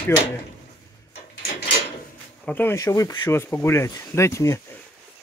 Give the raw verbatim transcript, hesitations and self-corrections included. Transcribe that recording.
Перли. Потом еще выпущу вас погулять. Дайте мне.